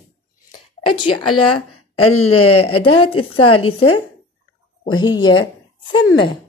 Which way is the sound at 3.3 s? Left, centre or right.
Left.